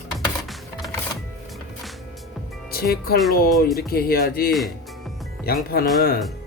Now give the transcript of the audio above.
채칼로 이렇게 해야지 양파는.